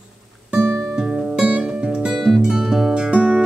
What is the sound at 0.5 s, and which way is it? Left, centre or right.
Music, right.